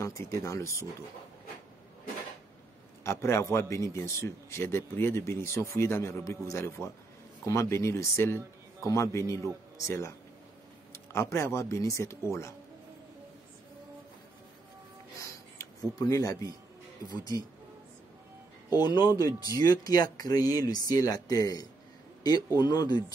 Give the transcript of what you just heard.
Quantité dans le seau d'eau. Après avoir béni, bien sûr, j'ai des prières de bénédiction, fouillez dans mes rubriques, vous allez voir comment bénir le sel, comment bénir l'eau, c'est là. Après avoir béni cette eau-là, vous prenez l'habit et vous dites, au nom de Dieu qui a créé le ciel et la terre, et au nom de